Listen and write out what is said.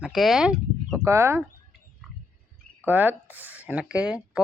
எனக்கு கொக்கோ கொக்ஸ் எனக்கு.